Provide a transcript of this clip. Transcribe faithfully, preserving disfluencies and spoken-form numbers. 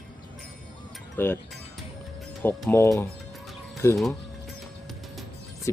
เปิด หกโมง ถึง